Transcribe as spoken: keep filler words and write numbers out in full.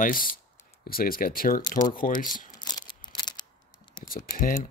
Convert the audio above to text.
Nice. Looks like it's got tur- turquoise. It's a pin.